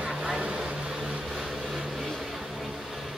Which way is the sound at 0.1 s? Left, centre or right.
Centre.